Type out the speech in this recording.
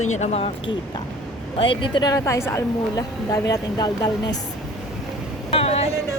Nyo na makakita. Eh, dito na lang tayo sa Almula. Ang dami nating daldalness. Bye!